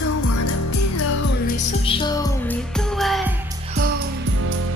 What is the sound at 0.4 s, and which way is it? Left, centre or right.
Music, left.